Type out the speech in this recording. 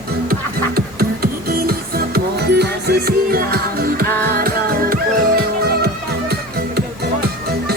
Naiinis ako, nasisira ang araw ko.